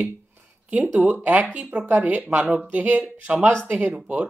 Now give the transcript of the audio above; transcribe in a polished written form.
কিন্তু একই প্রকারে মানবদেহের সমাজদেহের উপর।